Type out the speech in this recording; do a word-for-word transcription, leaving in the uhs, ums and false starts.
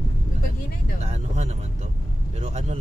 Paghinay daw. Na anuhan naman to. Pero ano.